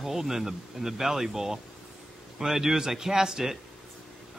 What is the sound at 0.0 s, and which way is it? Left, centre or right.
A man's voice, centre.